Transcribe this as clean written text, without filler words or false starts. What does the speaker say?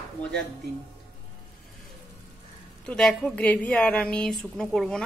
মজার দিন। তো দেখো গ্রেভি আর আমি শুকনো করব না।